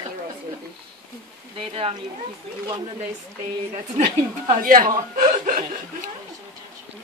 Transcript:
Later on, if you want they stay, that's not impossible. Yeah.